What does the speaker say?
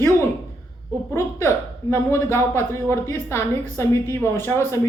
घेऊन उपरोक्त नमूद गाव पातळीवरती स्थानिक समिती, वंशावळ समिती.